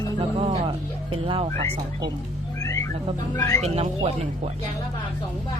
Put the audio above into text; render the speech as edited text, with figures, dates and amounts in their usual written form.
แล้วก็เป็นเหล้าค่ะสองกลม แล้วก็เป็นน้ำขวดหนึ่งขวด อย่างละบาท2 บาท